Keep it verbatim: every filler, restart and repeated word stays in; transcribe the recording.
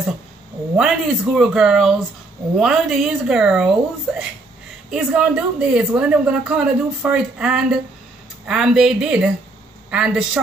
One of these guru girls, one of these girls is gonna do this. One of them gonna call a dupe for it, and um, they did. And the shop.